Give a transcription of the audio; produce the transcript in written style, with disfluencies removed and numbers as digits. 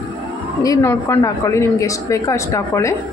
ನೀರು ನೋಡ್ಕೊಂಡು ಹಾಕ್ಕೊಳ್ಳಿ, ನಿಮ್ಗೆ ಎಷ್ಟು ಬೇಕೋ ಅಷ್ಟು ಹಾಕ್ಕೊಳ್ಳಿ.